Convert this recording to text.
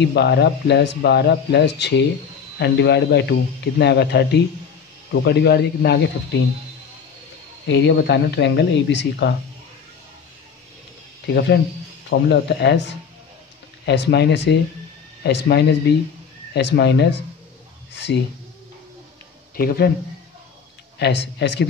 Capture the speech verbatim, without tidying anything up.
बारह प्लस बारह प्लस छः and divide by two कितना आएगा थर्टी, टू का डिवाइड कितना आ गया फिफ्टीन। एरिया बताना triangle A B C का। ठीक है फ्रेंड, फॉर्मूला होता है S, S minus A, S minus B, S minus C. ठीक है friend, S S की।